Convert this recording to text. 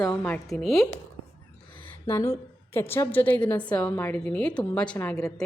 Serve ಮಾಡ್ತೀನಿ. ನಾನು ketchup ಜೊತೆ ಇದನ್ನು ಸರ್ವ್ ಮಾಡಿದ್ದೀನಿ, ತುಂಬ ಚೆನ್ನಾಗಿರುತ್ತೆ.